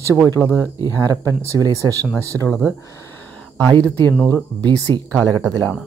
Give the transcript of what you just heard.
പോയിട്ടുള്ളത് ഈ Harappan civilisation നശിച്ചിട്ടുള്ളത് 1800 BC കാലഘട്ടത്തിലാണ്.